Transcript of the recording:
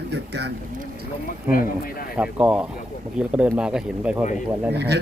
จัดการ ครับก็เมื่อกี้เราก็เดินมาก็เห็นไปพอสมควรแล้วนะฮะ